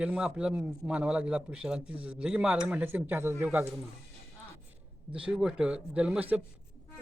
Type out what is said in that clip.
जन्म आपल्याला मानवाला दिला पुरुषाला, आणि ती लगी महाराज म्हटलं तुमच्या हातात देव का म्हणून. दुसरी गोष्ट, जन्मस्थ.